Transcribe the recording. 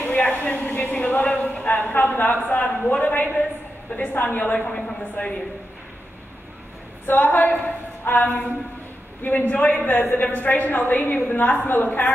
Reaction producing a lot of carbon dioxide and water vapors, but this time yellow coming from the sodium. So I hope you enjoyed the demonstration. I'll leave you with the nice smell of carrot.